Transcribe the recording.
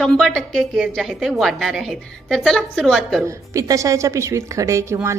100% केस जे आहे ते वाढणारे आहेत. तर चला सुरुवात करू. पित्ताशयाच्या पिशवीत खडे किंवा